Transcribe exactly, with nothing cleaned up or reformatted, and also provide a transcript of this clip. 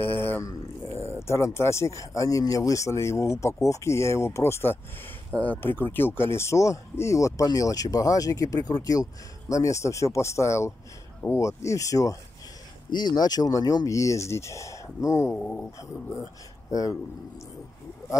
Тарантасик. Они мне выслали его в упаковке. Я его просто прикрутил колесо. И вот по мелочи багажники прикрутил, на место все поставил. Вот, и все. И начал на нем ездить. Ну, э,